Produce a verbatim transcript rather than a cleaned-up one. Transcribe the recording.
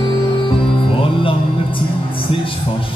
Vor langer Zeit, es ist fast.